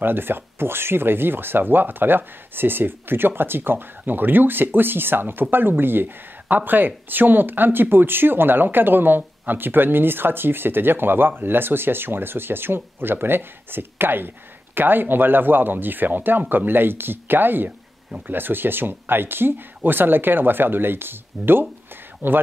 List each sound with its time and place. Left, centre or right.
0.0 s speech: right